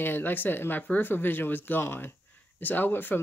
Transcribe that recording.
And like I said, my peripheral vision was gone. So I went from